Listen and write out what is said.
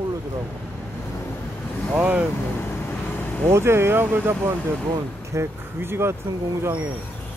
그러더라고. 아이, 뭐 어제 예약을 잡았는데 뭔 개 그지 같은 공장에.